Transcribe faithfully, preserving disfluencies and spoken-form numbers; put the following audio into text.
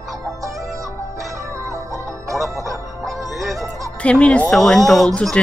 뭘 아파도 계속. Taemin is so indulgent.